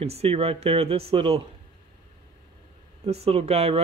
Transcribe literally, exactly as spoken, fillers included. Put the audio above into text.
Can see right there, this little this little guy right.